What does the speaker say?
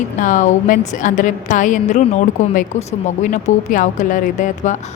Women's ಅಂದರೆ ತಾಯಿಯಂದಿರು ನೋಡ್ಕೊಬೇಕು. So ಮಗುವಿನ ಪೂಪ್ ಯಾವ ಕಲರ್ ಇದೆ ಅಥವಾ.